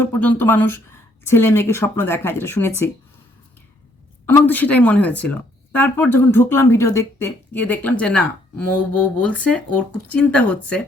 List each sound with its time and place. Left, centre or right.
0.0 s speech: centre
4.3 s speech: centre